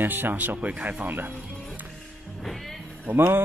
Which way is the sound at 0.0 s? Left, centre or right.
Right.